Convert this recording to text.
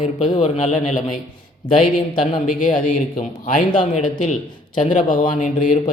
இருப்பது ஒரு நல்ல நிலைமை. தைரியம், தன்னம்பிக்கை அதிகரிக்கும். ஐந்தாம் இடத்தில் சந்திர பகவான் இன்று இருப்பது.